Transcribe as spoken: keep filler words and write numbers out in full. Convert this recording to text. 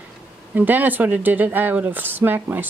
And Dennis would have did it, I would have smacked my